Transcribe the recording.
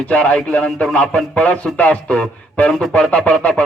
विचार ऐकल्यानंतर आपण पळत सुद्धा असतो, परंतु पळता पळता.